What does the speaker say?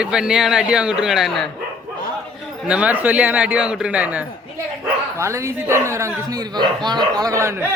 பண்ணி ஆனால் அடி வாங்கி விட்டுருங்கடா என்ன. இந்த மாதிரி சொல்லி ஆனால் அடி வாங்கி விட்டுருங்கடா என்ன. வலை வீசி தான் இருக்கிறாங்க கிருஷ்ணகிரி பக்கம் போனால் பழகலான்னு.